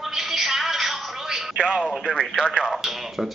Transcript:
Ich dich auch, ich habe Freude. Ciao, Debbie, ciao, ciao. Ciao.